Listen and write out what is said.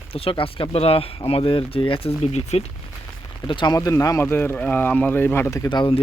দর্শক, আজকে আপনারা আমাদের যে SSB brick feed, এটা হচ্ছে আমাদের না, আমার এই ভাড়া থেকে দাদন দিয়ে।